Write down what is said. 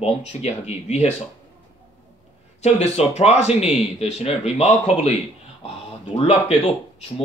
멈추게 하기 위해서. 자, 근데 surprisingly 대신에 remarkably, 아, 놀랍게도. 주목.